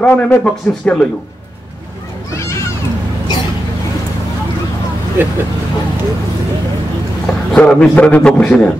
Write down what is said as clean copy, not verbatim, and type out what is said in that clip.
Graun em yet bai kisim skel lo yu. Sori, mi stretim Tok Pisin ya.